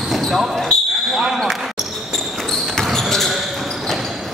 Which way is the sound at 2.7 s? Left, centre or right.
Centre.